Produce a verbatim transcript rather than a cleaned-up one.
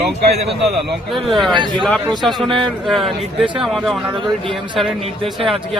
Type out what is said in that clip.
লঙ্কায় দেখুন দাদা, লঙ্কা। আমাদের, আহ, জেলা প্রশাসনের আহ, নির্দেশে, আমাদের অনারেবল ডিএম স্যারের নির্দেশে আজকে।